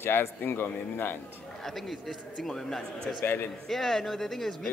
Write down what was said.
Just ingoma emnandi. I think it's ingoma emnandi. It's a balance. Yeah, no, the thing is, we